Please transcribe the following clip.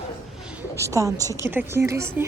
Штанчики такі різні.